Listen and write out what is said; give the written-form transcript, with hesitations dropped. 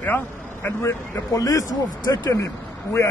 Yeah? And the police who have taken him, we are